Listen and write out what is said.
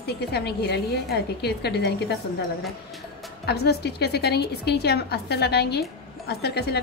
तरीके से हमने घेरा लिया है। देखिए इसका डिज़ाइन कितना सुंदर लग रहा है। अब इसको स्टिच कैसे करेंगे, इसके नीचे हम अस्तर लगाएंगे। अस्तर कैसे लगाएंगे?